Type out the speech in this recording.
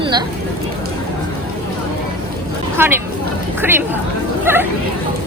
네? 크림. 크림.